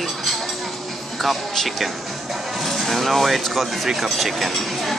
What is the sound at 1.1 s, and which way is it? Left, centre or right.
Music, centre.